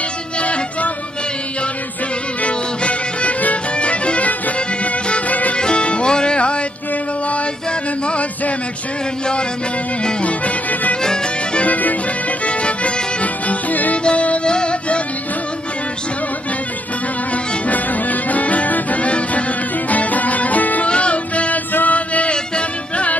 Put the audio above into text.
Ore hajt vllazën mos e me këshyrën jarë mu. Qyde vetëm ju.